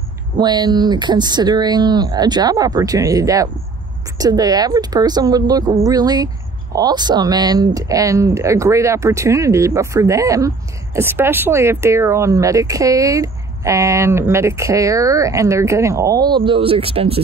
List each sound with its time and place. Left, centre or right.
0.4 s a woman's voice: centre